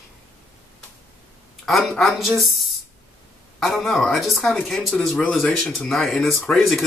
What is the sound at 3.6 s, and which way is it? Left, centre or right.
Speech, centre.